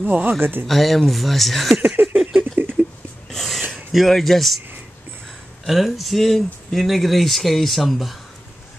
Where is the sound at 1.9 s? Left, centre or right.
Right.